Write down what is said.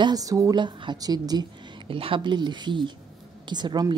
السهولة هتشدي الحبل اللي فيه كيس الرمل.